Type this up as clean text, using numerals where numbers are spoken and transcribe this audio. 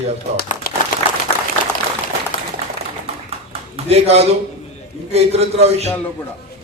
చేస్తా. ఇదే కాదు, ఇంకా ఇతరత్ర విషయాల్లో కూడా.